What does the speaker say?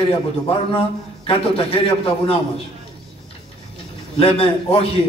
Από τον Πάρονα, κάτω τα χέρια από τα βουνά μας. Λέμε όχι.